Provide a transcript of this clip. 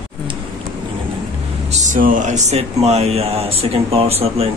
So I set my second power supply.